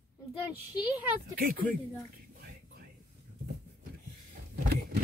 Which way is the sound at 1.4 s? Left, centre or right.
Right.